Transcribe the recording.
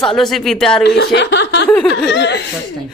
सालों से पीते आ रहे हो ये shake. First time.